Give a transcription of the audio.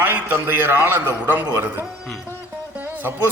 தாய் தந்தையரால் அந்த உடம்பு வருது. சப்போஸ்.